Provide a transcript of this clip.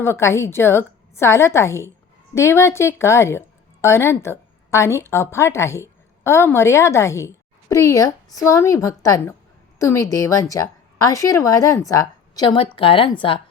काही जग चालत आहे. देवाचे कार्य अनंत आणि अफाट आहे, अमर्याद आहे. प्रिय स्वामी भक्तांनो, तुम्ही देवांच्या आशीर्वादांचा, चमत्कारांचा.